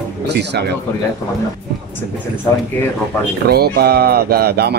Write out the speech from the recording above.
Sí sabe. Autoridades tomando. ¿Se especializaba en qué? Ropa de Ropa, dama.